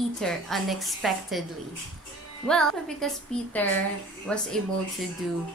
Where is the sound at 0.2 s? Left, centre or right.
Centre.